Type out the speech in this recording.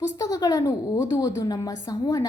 ಪುಸ್ತಕಗಳನ್ನು ಓದುವುದು ನಮ್ಮ ಸಂವಹನ.